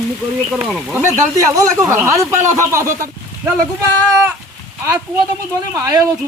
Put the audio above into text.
હું કરીએ કરવાનો. તમે જલ્દી હાલો લઘુબા, હાલ પાલો થા પાછો તમે. લે લઘુબા, આ કુવો તો હું દોને આયેલો છું.